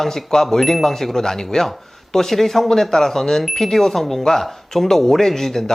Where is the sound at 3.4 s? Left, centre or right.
Centre.